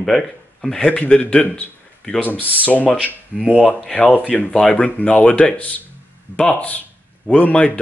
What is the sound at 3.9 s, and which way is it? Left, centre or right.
Speech, left.